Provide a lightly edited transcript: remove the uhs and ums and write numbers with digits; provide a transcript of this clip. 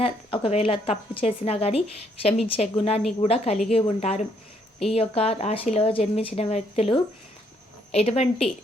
ఒకవేళ తప్పు చేసినా కానీ క్షమించే గుణాన్ని కూడా కలిగి ఉంటారు. ఈ యొక్క రాశిలో జన్మించిన వ్యక్తులు ఎటువంటి